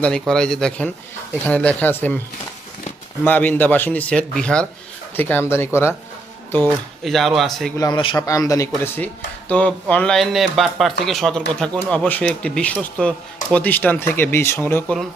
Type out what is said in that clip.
আমদানি করা। এই যে দেখেন এখানে লেখা আছে মা বৃন্দাবাসিনী সেট, বিহার থেকে আমদানি করা। তো এই যে আরও আছে, এগুলো আমরা সব আমদানি করেছি। তো অনলাইনে বাটপার থেকে সতর্ক থাকুন, অবশ্যই একটি বিশ্বস্ত প্রতিষ্ঠান থেকে বীজ সংগ্রহ করুন।